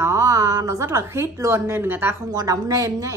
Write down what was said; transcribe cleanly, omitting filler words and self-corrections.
Nó rất là khít luôn nên người ta không có đóng nêm nhé.